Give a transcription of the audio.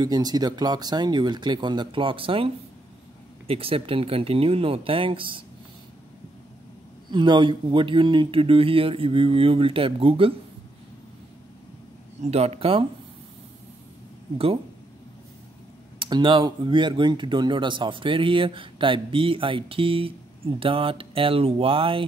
You can see the clock sign. You will click on the clock sign, accept and continue, no thanks. Now what you need to do here, you will type google.com, go. Now we are going to download a software here. Type bit.ly.